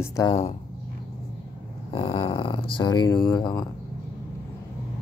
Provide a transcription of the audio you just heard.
Install. Sorry nunggu lama.